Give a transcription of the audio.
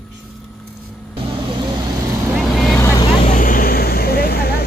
Esta casa, por esta.